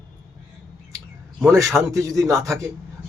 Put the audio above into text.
মনে শান্তি যদি না থাকে,